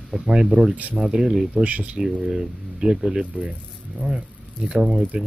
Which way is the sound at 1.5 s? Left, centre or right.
Right.